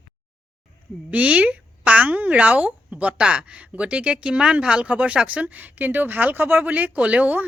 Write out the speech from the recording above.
বীৰ পাংৰাও বঁটা। গতিকে কিমান ভাল খবৰ চাওকচোন। কিন্তু ভাল খবৰ বুলি ক'লেও।